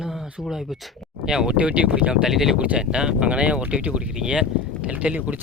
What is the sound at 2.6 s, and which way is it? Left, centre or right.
Speech, right.